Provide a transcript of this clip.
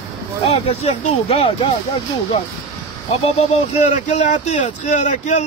هاك الشيخ ذوق، هاك هاك هاك ذوق هاك. أبا بابا خيرك كله عطيت، خيرك.